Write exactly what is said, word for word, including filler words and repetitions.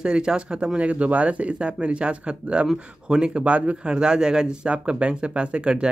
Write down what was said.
Recharge खत्म हो जाएगा दोबारा से इस ऐप में रिचार्ज खत्म होने के बाद भी खरीदा जाएगा, जिससे आपका बैंक से पैसे कट जाएगा।